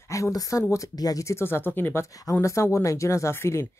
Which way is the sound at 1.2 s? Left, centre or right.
Left.